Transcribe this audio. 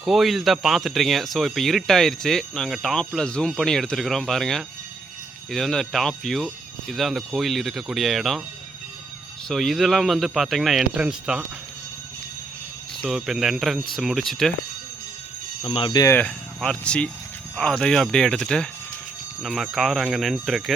கோயில் தான் பார்த்துட்ருக்கீங்க. ஸோ இப்போ இருட்டாயிருச்சு. நாங்கள் டாப்பில் ஜூம் பண்ணி எடுத்துருக்குறோம் பாருங்கள். இது வந்து டாப் வியூ. இதுதான் அந்த கோயில் இருக்கக்கூடிய இடம். ஸோ இதெல்லாம் வந்து பார்த்திங்கன்னா என்ட்ரன்ஸ் தான். ஸோ இப்போ இந்த என்ட்ரன்ஸ் முடிச்சுட்டு நம்ம அப்படியே ஆர்ச்சி அதையும் அப்படியே எடுத்துகிட்டு நம்ம கார் அங்கே நின்றுட்டுருக்கு.